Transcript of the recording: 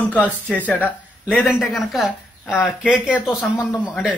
Calls చేశాడా, లేదంటే కనుక కేకేతో సంబంధం అంటే.